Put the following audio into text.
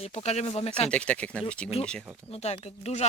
Pokażemy wam jaka... Tak jak na wyścig będziesz jechał to. No tak, duża.